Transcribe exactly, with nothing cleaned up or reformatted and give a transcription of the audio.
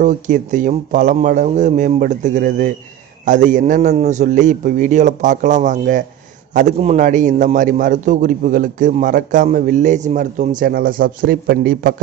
ஆரோக்கியத்தையும் பல மடங்கு மேம்படுத்துகிறது. அது என்னென்னு சொல்லி இப்போ வீடியோவில் பார்க்கலாம் வாங்க. அதுக்கு முன்னாடி இந்த மாதிரி மருத்துவ குறிப்புகளுக்கு மறக்காமல் வில்லேஜ் மருத்துவம் சேனலை சப்ஸ்கிரைப் பண்ணி பக்க.